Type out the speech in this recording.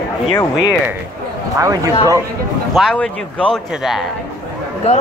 You're weird. Why would you go? Why would you go to that? Go.